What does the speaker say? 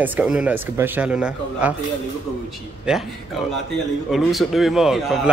Iska cununa, iska baashaaluna ah. Ya oo lagu soo dhawey ma.